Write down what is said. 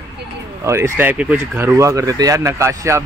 और इस टाइप के कुछ घर हुआ करते थे यार। नक्काशी आप।